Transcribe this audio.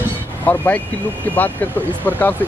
और बाइक की लुक की बात करें तो इस प्रकार से।